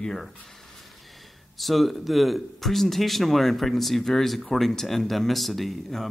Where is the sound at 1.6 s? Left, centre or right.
Centre.